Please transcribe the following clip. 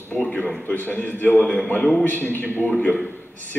Бургером. То есть они сделали малюсенький бургер с